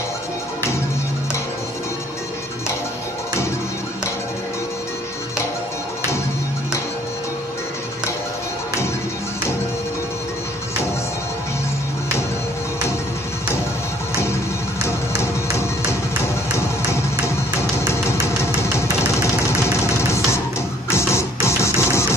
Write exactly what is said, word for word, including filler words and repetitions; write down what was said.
(no speech)